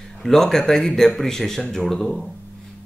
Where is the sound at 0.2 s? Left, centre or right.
Centre.